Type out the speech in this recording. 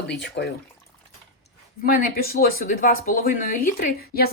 Водичкою. В мене пішло сюди 2,5 літри. Я